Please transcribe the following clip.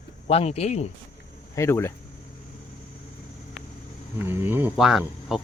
กว้างจริง ให้ดูเลย กว้างพอ